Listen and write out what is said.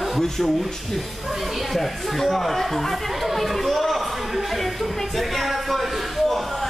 Вы ещё учитесь? Так, Сергей Анатольевич, стоп.